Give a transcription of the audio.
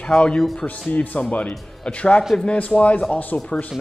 How you perceive somebody. Attractiveness wise, also personality.